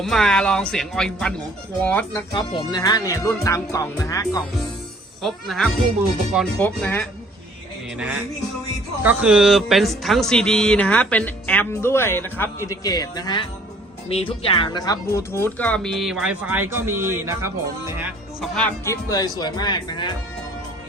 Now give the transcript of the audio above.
ผมมาลองเสียง all in one ของ Quad นะครับผมนะฮะเนี่ยรุ่นตามกล่องนะฮะกล่อง ครบนะฮะคู่มืออุปกรณ์ครบนะฮะ นี่นะฮะ ก็คือเป็นทั้ง CD นะฮะเป็นแอมป์ด้วยนะครับ integrate นะฮะ มีทุกอย่างนะครับบลูทูธก็มี Wi-Fi ก็มีนะครับผมนะฮะสภาพกริบเลยสวยมากนะฮะ